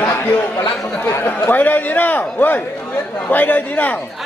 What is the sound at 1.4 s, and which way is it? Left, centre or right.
A man's voice, left.